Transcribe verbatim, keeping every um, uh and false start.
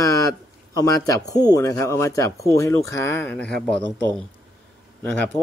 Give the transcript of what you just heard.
เอามาจับคู่นะครับเอามาจับคู่ให้ลูกค้านะครับบอกตรงๆนะครับเพราะ